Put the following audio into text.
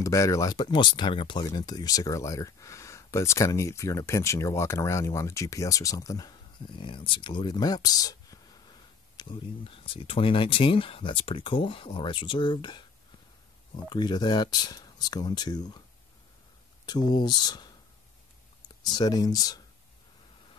The battery lasts, but most of the time you're going to plug it into your cigarette lighter. But it's kind of neat if you're in a pinch and you're walking around, you want a GPS or something. And let's see, loading the maps. Loading, let's see, 2019. That's pretty cool. All rights reserved. I'll agree to that. Let's go into Tools, Settings.